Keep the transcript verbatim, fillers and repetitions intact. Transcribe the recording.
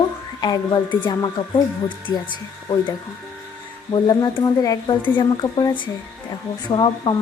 এক বালতি জামা কাপড় ভর্তি আছে। ওই দেখো, বললাম না তোমাদের এক বালতি জামা কাপড় আছে। দেখো সব।